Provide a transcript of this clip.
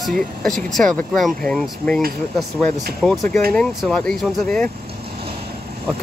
So as you can tell, the ground pins means that that's where the supports are going in. So like these ones over here, I